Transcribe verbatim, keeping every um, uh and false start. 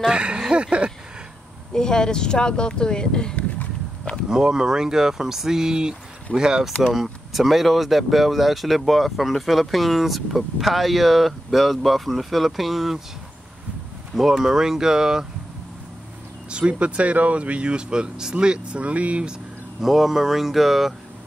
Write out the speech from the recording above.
Up. They had a struggle to it. More moringa from seed. We have some tomatoes that Belle was actually bought from the Philippines. Papaya, Belle's bought from the Philippines. More moringa. Sweet potatoes we use for slits and leaves. More moringa.